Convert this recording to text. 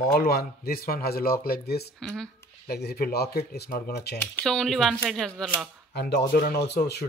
Small one, this one has a lock like this. Like this, if you lock it, it's not going to change. So only one side has the lock. And the other one also should.